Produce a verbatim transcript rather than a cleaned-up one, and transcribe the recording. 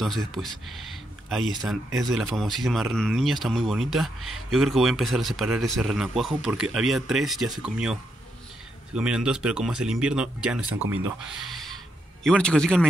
Entonces, pues ahí están. Es de la famosísima rana niña, está muy bonita. Yo creo que voy a empezar a separar ese renacuajo porque había tres, ya se comió. Se comieron dos, pero como es el invierno, ya no están comiendo. Y bueno, chicos, díganme.